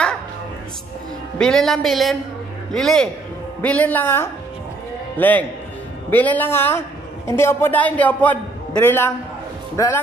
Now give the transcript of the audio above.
Bilin lang, bilin. Lili, bilin lang ha. Leng, bilin lang ha. Hindi upod ha, hindi upod. Diri lang. Diri lang.